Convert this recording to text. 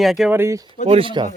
একেবারেই পরিষ্কার।